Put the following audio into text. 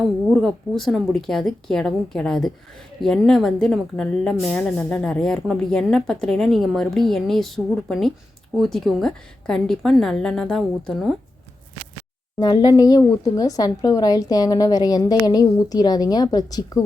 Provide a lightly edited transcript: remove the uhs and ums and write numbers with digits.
ஊறுகாய் பூசணம் பிடிக்காது, கெடவும் கெடாது. எண்ணெய் வந்து நமக்கு நல்லா மேலே நல்லா நிறையா இருக்கணும். அப்படி எண்ணெய் பத்தலைன்னா நீங்கள் மறுபடியும் எண்ணெயை சூடு பண்ணி ஊற்றிக்கோங்க. கண்டிப்பாக நல்லெண்ணெய் தான் ஊற்றணும். நல்லெண்ணெயே ஊற்றுங்க. சன்ஃப்ளவர் ஆயில், தேங்காய் எண்ணெய், வேறு எந்த எண்ணெயும் ஊற்றிடாதீங்க. அப்புறம் சிக்கு.